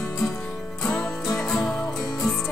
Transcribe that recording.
Of my own mistakes.